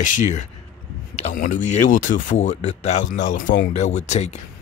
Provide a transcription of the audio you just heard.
Year. I want to be able to afford the $1,000 phone that would take.